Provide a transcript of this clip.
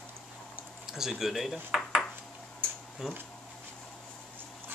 Is it good, Ada? Hmm?